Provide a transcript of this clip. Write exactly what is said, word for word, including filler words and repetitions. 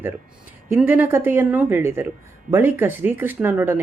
ಹಿಂದಿನ ಕಥೆಯನ್ನೂ ಹೇಳಿದರು. ಬಳಿಕ ಶ್ರೀಕೃಷ್ಣನೊಡನೆ.